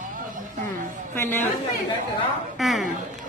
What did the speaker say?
Pwene.